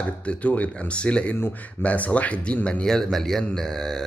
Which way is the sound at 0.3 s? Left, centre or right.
Left.